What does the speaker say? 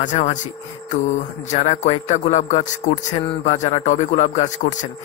মাঝামাঝি। তো যারা কয়েকটা গোলাপ গাছ করছেন বা যারা টবে গোলাপ গাছ করছেন,